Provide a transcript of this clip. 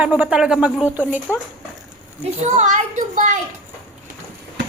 Paano ba talaga magluto nito? It's so hard to bite.